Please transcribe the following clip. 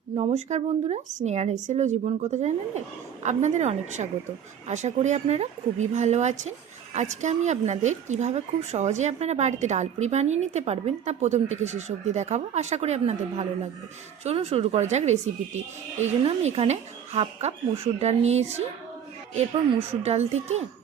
নমস্কার বন্ধুরা, স্নেহার হেসেল ও জীবন কথা চ্যানেলে আপনাদের অনেক স্বাগত। আশা করি আপনারা খুবই ভালো আছেন। আজকে আমি আপনাদের কিভাবে খুব সহজে আপনারা বাড়িতে ডালপুরি বানিয়ে নিতে পারবেন তা প্রথম থেকে শেষ অবধি দেখাবো। আশা করি আপনাদের ভালো লাগবে। চলুন শুরু করা যাক রেসিপিটি। এই জন্য আমি এখানে হাফ কাপ মুসুর ডাল নিয়েছি। এরপর মুসুর ডাল থেকে